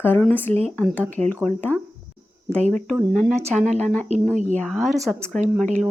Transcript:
ಕರುಣಿಸಲಿ ಅಂತ ಕೇಳ್ಕೊಳ್ತಾ, ದಯವಿಟ್ಟು ನನ್ನ ಚಾನಲನ್ನು ಇನ್ನೂ ಯಾರು ಸಬ್ಸ್ಕ್ರೈಬ್ ಮಾಡಿಲ್ವೋ.